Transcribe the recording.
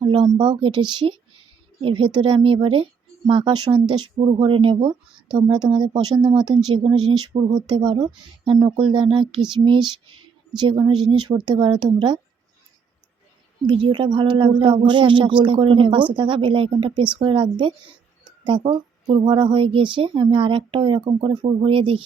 লম্বাও কেটেছি। এর ভেতরে আমি এবারে মাখা সন্দেশ পুর ভরে নেব। তোমরা তোমাদের পছন্দ মতন যে কোনো জিনিস পুর ভরতে পারো, নকুলদানা, কিশমিশ, যে কোনো জিনিস ভরতে পারো তোমরা। ভিডিওটা ভালো লাগলে অবশ্যই আমি গোল করে নেব। পাশে থাকা বেল আইকনটা প্রেস করে রাখবে। দেখো পুর ভরা হয়ে গিয়েছে। আমি আর একটাও এরকম করে পুর ভরিয়ে দেখি।